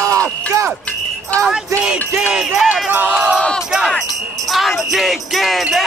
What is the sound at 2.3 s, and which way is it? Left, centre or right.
Music, centre.